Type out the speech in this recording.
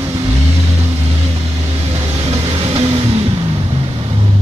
(no speech)